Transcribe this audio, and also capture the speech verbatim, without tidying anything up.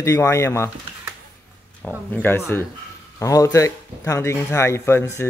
地瓜叶吗？哦，应该是。然后这烫青菜一份是。